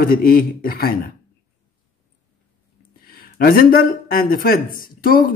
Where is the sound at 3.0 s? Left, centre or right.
Left.